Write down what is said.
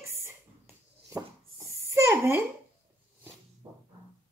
6, 7.